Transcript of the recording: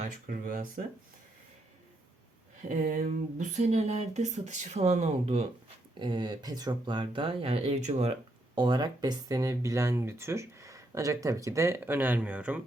Ağaç kurbağası. Bu senelerde satışı falan oldu pet shoplarda. Yani evcil olarak beslenebilen bir tür. Ancak tabii ki de önermiyorum.